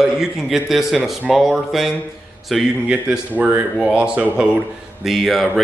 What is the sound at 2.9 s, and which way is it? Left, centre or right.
Speech, centre.